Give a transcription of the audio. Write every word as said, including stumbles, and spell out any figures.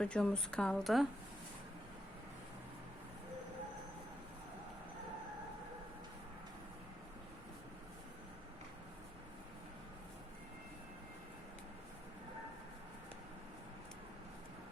Çocuğumuz kaldı.